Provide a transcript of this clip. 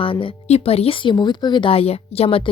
І Паріс йому відповідає: "Я